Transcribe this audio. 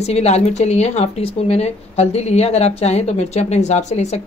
इसी भी लाल मिर्चें ली हैं, हाफ टी स्पून मैंने हल्दी ली है। अगर आप चाहें तो मिर्चें अपने हिसाब से ले सकते।